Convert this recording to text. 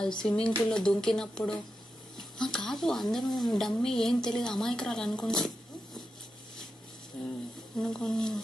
Swimming పూల్లో దుంకినప్పుడు కాదు, అందరూ డమ్మి ఏం తెలియదు అమాయకురాలు అనుకుంటారు. అనుకుని.